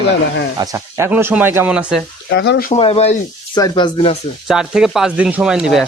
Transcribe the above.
হ্যাঁ। আচ্ছা, এখনো সময় কেমন আছে? এখনো সময় ভাই 4-5 দিন আছে। 4 থেকে 5 দিন সময় নিবে।